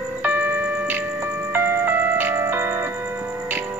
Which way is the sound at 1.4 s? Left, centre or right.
Right.